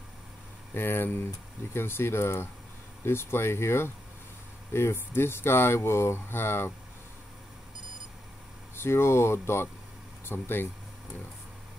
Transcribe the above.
And you can see the display here. If this guy will have 0 dot something, yeah.